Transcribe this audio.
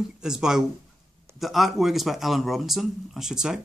The artwork is by Alan Robinson, I should say.